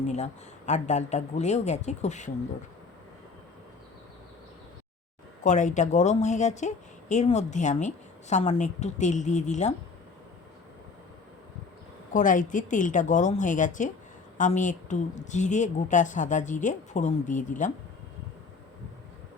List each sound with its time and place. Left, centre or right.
0.0 s a woman's voice: left
5.4 s a woman's voice: left
12.1 s a woman's voice: left